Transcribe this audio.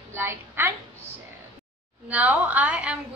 Like and share. Now I am